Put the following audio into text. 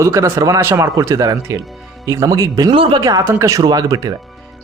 ಬದುಕನ್ನು ಸರ್ವನಾಶ ಮಾಡ್ಕೊಳ್ತಿದ್ದಾರೆ ಅಂತ ಹೇಳಿ. ಈಗ ನಮಗೀಗ ಬೆಂಗಳೂರು ಬಗ್ಗೆ ಆತಂಕ ಶುರುವಾಗಿಬಿಟ್ಟಿದೆ.